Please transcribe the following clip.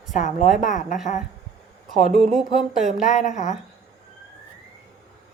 300 บาทนะคะ ขอดูรูปเพิ่มเติมได้นะคะ